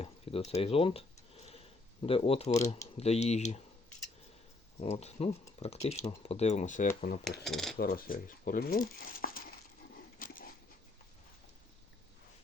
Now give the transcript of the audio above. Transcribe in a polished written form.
Під оцей зонт, де отвори для їжі. От, ну, практично подивимося, як вона працює. Зараз я її споряджу.